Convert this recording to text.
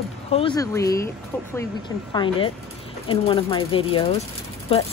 Supposedly, hopefully we can find it in one of my videos, but